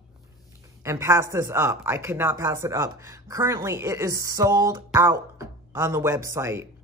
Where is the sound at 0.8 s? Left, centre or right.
Centre.